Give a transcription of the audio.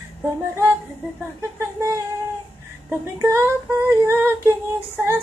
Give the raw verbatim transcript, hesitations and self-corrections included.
止まらない。飛び込む勇気に。